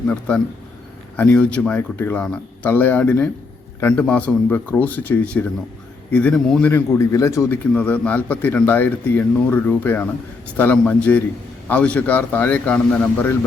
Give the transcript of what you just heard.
നിർത്താൻ അനുയോജ്യമായ കുട്ടികളാണ്. തള്ളയാടിനെ 2 മാസം മുൻപ് ക്രോസ് ചെയ്യിച്ചിരുന്നു. ഇതിന് മൂന്നിനും കൂടി വില ചോദിക്കുന്നത് 42,800 രൂപയാണ്. സ്ഥലം മഞ്ചേരി. ആവശ്യക്കാർ താഴെ കാണുന്ന നമ്പറിൽ.